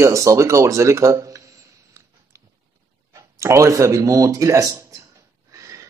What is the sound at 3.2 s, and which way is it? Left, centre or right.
Speech, right.